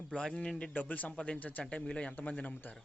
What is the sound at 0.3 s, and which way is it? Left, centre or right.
Speech, centre.